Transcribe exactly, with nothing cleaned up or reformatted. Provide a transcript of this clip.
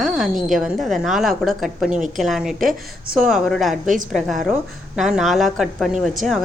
நீங்கள் வந்து அதை நாலாக கூட கட் பண்ணி வைக்கலான்னுட்டு. ஸோ அவரோட அட்வைஸ் பிரகாரம் நான் நாலாக கட் பண்ணி வச்சேன். அவர்.